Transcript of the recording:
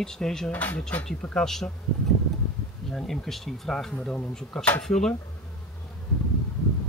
Dit soort type kasten. Er zijn imkers die vragen me dan om zo'n kast te vullen.